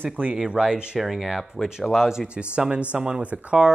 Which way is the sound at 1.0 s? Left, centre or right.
Centre.